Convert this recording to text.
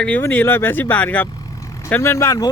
นี่มานี่ 180 บาทครับ คันแม่นบ้านผม